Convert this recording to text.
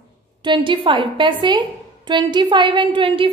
25 paise, 25 and 25.